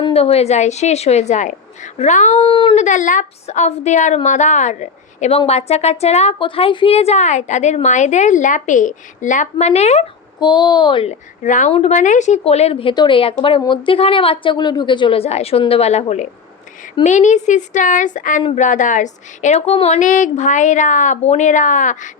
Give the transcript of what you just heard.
বন্ধ হয়ে যায়, শেষ হয়ে যায়। Round the laps of their mother, এবং বাচ্চা কাচ্চারা কোথায় ফিরে যায়? তাদের মায়েদের ল্যাপে। ল্যাপ মানে কোল, রাউন্ড মানে সেই কোলের ভেতরে, একেবারে মধ্যেখানে বাচ্চাগুলো ঢুকে চলে যায় সন্ধ্যেবেলা হলে। Many sisters and brothers, এরকম অনেক ভাইয়েরা বোনেরা।